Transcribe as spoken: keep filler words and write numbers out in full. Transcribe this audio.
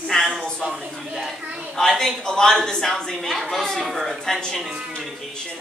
Animals, so I'm gonna do that. I think a lot of the sounds they make are mostly for attention and communication.